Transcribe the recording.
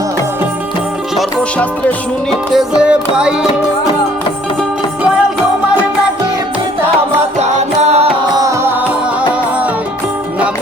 সর্বশাস্ত্রে শুনিতে যে পাই, দয়াল তোমার নাকি পিতা মাতা নাই। নাম।